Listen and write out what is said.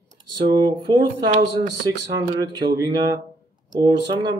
So 4600 Kelvina, or some